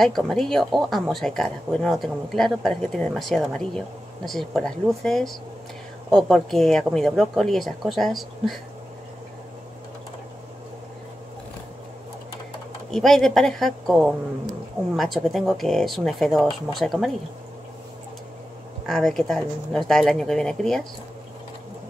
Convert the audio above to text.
Amarillo o amosaicada, porque no lo tengo muy claro, parece que tiene demasiado amarillo. No sé si es por las luces o porque ha comido brócoli y esas cosas. Y va a ir de pareja con un macho que tengo que es un F2 mosaico amarillo. A ver qué tal nos da el año que viene crías.